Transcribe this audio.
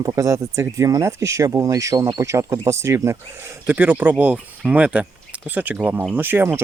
Показати цих дві монетки, що я був знайшов на початку, два срібних. Топіру пробував мити. Кусочок ламав. Ну що я можу?